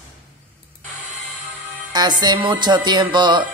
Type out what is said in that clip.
Hace mucho tiempo.